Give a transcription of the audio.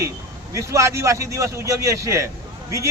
વિશ્વ આદિવાસી દિવસ ઉજવીએ છીએ. બીજી